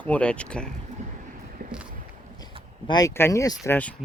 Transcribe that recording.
Chmureczka. Bajka, nie strasz.